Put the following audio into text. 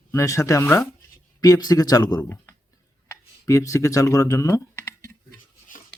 সাথে আমরা পিএফসিকে চালু করব। পিএফসিকে চালু করার জন্য।